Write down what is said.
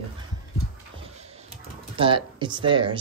But it's theirs.